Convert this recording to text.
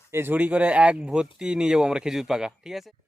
এই ঝুড়ি করে এক ভর্তি নিয়ে যাবো আমরা খেজুর পাকা, ঠিক আছে?